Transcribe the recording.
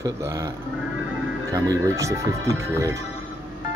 Look at that. Can we reach the 50 quid?